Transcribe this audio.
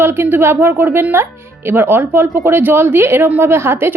জল কিন্তু ব্যবহার করবেন না। এবার অল্প অল্প করে জল দিয়ে এরমভাবে হাতে।